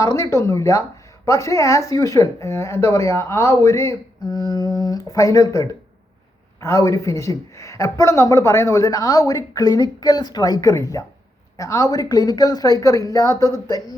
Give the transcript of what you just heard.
മറന്നിട്ടൊന്നുമില്ല. പക്ഷേ as usual എന്താ പറയുക, ആ ഒരു ഫൈനൽ തേർഡ്, ആ ഒരു ഫിനിഷിങ് എപ്പോഴും നമ്മൾ പറയുന്ന പോലെ തന്നെ ആ ഒരു ക്ലിനിക്കൽ സ്ട്രൈക്കർ ഇല്ല. ആ ഒരു ക്ലിനിക്കൽ സ്ട്രൈക്കർ ഇല്ലാത്തത്.